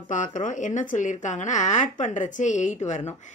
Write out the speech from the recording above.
பார்க்குறோம். என்ன சொல்லியிருக்காங்கன்னா, ஆட் பண்ணுறச்சே 8 வரணும்.